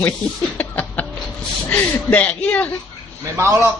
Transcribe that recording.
แดกเหี้ย ไม่เมาหรอก